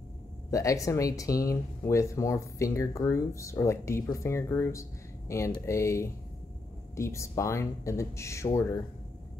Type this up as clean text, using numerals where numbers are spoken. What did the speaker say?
The XM18 with more finger grooves, or like deeper finger grooves, and a deep spine, and then shorter.